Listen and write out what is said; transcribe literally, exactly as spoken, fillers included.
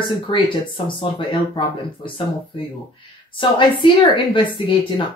Person created some sort of a health problem for some of you. So I see they're investigating.